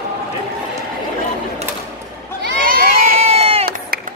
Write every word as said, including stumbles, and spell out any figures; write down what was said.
Yes!